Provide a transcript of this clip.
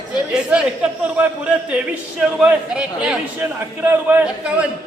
1071 रुपये पुरे, 2300 रुपये, 2311 रुपये. 51.